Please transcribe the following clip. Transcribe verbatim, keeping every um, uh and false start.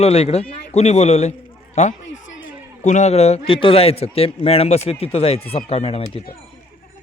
बोलवलं इकडं? कुणी बोलवले? हा, कुणाकडं? तिथं जायचं, ते मॅडम बसले तिथं जायचं, सपकाळ मॅडम आहे तिथं.